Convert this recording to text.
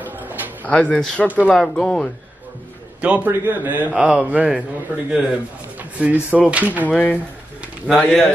How's the instructor life going? Going pretty good, man. Oh, man. Going pretty good. See, you solo people, man. Not yet.